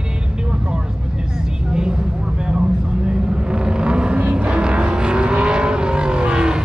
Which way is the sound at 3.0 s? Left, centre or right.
Right.